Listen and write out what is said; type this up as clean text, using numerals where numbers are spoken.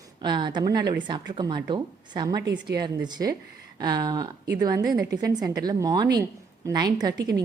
தமிழ்நாட்டில் இப்படி சாப்பிட்ருக்க மாட்டோம். செம்ம டேஸ்டியாக இருந்துச்சு. இது வந்து இந்த டிஃபன் சென்டரில் மார்னிங் 9:30க்கு.